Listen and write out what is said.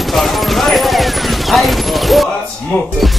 Alright.